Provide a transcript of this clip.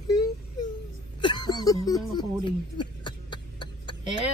Holding.